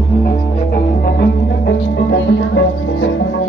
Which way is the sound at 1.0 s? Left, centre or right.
Left.